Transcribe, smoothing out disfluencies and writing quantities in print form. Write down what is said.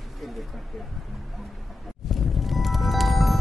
El extranjero.